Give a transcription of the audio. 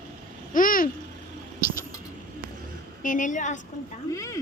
నేను వెళ్ళి రాసుకుంటా.